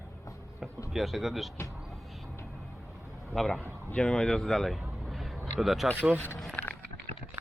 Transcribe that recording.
Pierwszej zadyszki. Dobra, idziemy, moi drodzy, dalej. Szkoda czasu.